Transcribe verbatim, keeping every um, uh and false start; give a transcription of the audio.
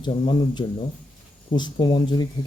জন্মানোর জন্য পুষ্পমঞ্জরি থেকে।